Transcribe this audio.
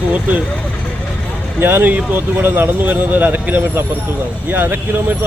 പോത്ത്, ഞാനും ഈ പോത്ത് കൂടെ നടന്നു വരുന്നത് ഒരു അര കിലോമീറ്റർ അപ്പുറത്തു നിന്നാണ്. ഈ അര കിലോമീറ്റർ.